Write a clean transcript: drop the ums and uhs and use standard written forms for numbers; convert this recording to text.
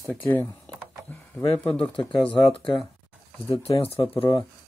Такий випадок, така згадка з дитинства про